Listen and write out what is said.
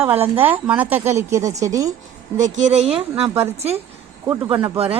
வளர்ந்த மணத்தக்காளி கீரை செடி. இந்த கீரையும் நான் பறித்து கூட்டு பண்ண போகிறேன்.